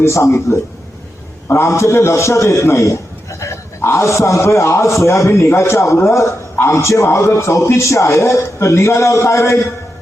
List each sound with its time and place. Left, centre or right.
0.0 s a man's voice: left
1.5 s a man's voice: left